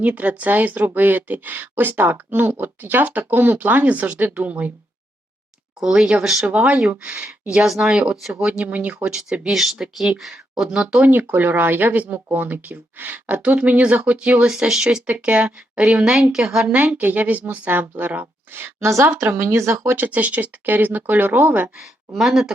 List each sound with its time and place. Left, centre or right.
0.0 s speech: right
5.8 s a woman's voice: centre
7.4 s a woman's voice: centre
8.7 s speech: right
9.5 s a woman's voice: centre
11.0 s a woman's voice: right; by 16.7 s centre
16.7 s speech: right
18.8 s a woman's voice: right
20.1 s speech: right
22.1 s a woman's voice: centre